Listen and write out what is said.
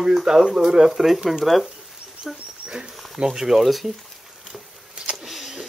Wieder 1000 Euro auf die Rechnung drauf. Wir machen schon wieder alles hin.